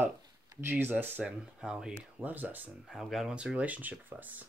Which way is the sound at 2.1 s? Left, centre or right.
Right.